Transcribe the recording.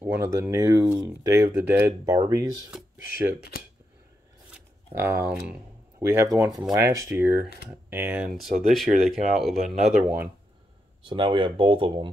One of the new Day of the Dead Barbies shipped. We have the one from last year, and so this year they came out with another one. So now we have both of them.